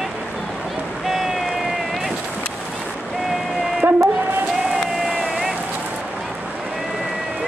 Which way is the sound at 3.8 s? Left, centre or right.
Right.